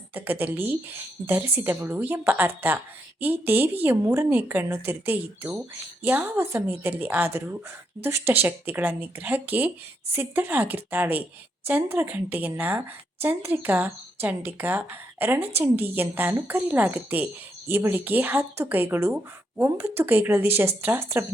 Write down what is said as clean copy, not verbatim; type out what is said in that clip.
ಮಸ್ತಕದಲ್ಲಿ ಧರಿಸಿದವಳು ಎಂಬ ಅರ್ಥ. ಈ ದೇವಿಯ ಮೂರನೇ ಕಣ್ಣು ತೆರೆದೇ ಇದ್ದು ಯಾವ ಸಮಯದಲ್ಲಿ ಆದರೂ ದುಷ್ಟಶಕ್ತಿಗಳ ನಿಗ್ರಹಕ್ಕೆ ಸಿದ್ಧಳಾಗಿರ್ತಾಳೆ. ಚಂದ್ರಘಂಟೆಯನ್ನು ಚಂದ್ರಿಕಾ, ಚಂಡಿಕಾ, ರಣಚಂಡಿ ಎಂತಾನೂ ಕರೆಯಲಾಗುತ್ತೆ. ಇವಳಿಗೆ 10 ಕೈಗಳು, 9 ಕೈಗಳಲ್ಲಿ ಶಸ್ತ್ರಾಸ್ತ್ರವನ್ನು.